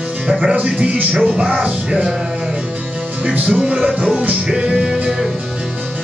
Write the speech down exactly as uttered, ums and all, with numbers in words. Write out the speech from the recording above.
Tak razy píšou básně, i psům rve duši.